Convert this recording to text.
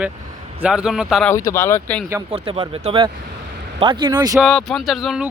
যার জন্য তারা হয়তো ভালো একটা ইনকাম করতে পারবে। তবে বাকি 950 জন লোক।